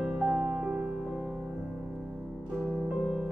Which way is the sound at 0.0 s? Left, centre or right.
Centre.